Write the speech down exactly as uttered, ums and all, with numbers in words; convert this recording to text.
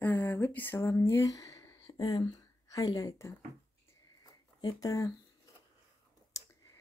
Э, выписала мне э, хайлайта. Это.